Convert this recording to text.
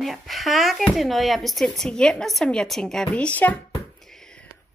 Her pakke, det er noget, jeg har bestilt til hjemmet, som jeg tænker at vise jer.